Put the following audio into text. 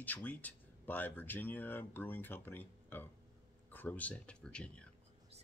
Wheat by Virginia Brewing Company. Oh, Crozet, Virginia.